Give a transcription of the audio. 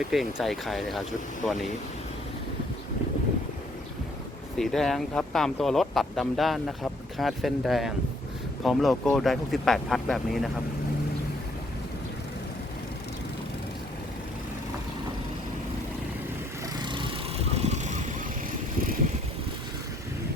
ไม่เกรงใจใครเลยครับชุดตัวนี้ สีแดงครับตามตัวรถตัดดำด้านนะครับ คาดเส้นแดง พร้อมโลโก้ได68 พัดแบบนี้นะครับ